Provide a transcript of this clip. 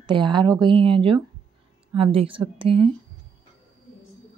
तैयार हो गई हैं, जो आप देख सकते हैं।